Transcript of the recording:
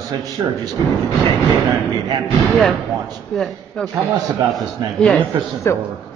Said, sure, just give me the exact date, I'd be happy to watch. Yeah, okay. Tell us about this magnificent work.